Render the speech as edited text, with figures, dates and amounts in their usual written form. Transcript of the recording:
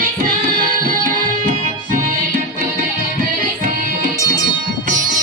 ಶಿಲೆಯು.